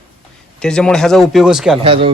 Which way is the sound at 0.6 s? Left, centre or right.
Centre.